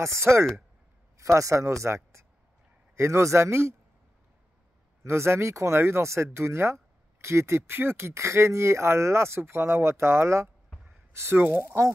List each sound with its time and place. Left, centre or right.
0.0 s speech: right
5.0 s speech: right
11.3 s speech: right